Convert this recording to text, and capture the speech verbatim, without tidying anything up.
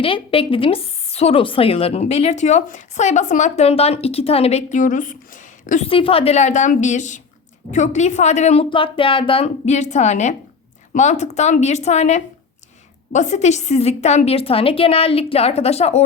Beklediğimiz soru sayılarını belirtiyor. Sayı basamaklarından iki tane bekliyoruz. Üslü ifadelerden bir, köklü ifade ve mutlak değerden bir tane, mantıktan bir tane, basit eşitsizlikten bir tane. Genellikle arkadaşlar.